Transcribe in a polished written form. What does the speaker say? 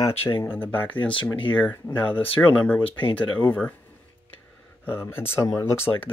Matching on the back of the instrument here. Now the serial number was painted over, and someone, it looks like